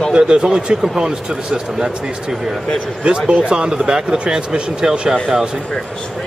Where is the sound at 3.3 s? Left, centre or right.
Right.